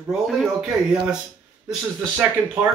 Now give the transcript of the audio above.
Rolling? Okay, yes. This is the second part.